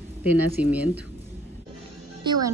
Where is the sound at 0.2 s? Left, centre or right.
Centre.